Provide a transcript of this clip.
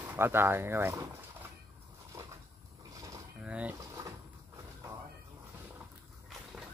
Quá trời nha các bạn. Đấy.